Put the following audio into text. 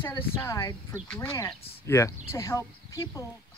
Set aside for grants to help people.